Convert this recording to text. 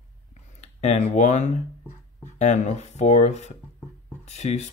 And 1 1/4 teaspoon.